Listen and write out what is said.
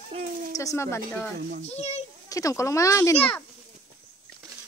Chosma bandor. Khitung kolokma bini bo.